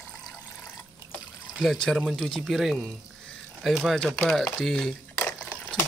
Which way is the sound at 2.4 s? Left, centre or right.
Centre.